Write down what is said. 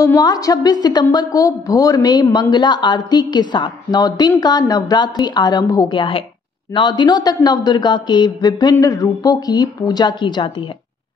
सोमवार 26 सितंबर को भोर में मंगला आरती के साथ 9 दिन का नवरात्रि आरंभ हो गया है। 9 दिनों तक नवदुर्गा के विभिन्न रूपों की पूजा की जाती है।